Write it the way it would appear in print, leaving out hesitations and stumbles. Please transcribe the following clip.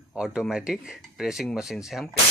Automatic pressing machine से हम।